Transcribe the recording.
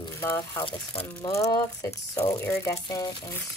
Love how this one looks. It's so iridescent and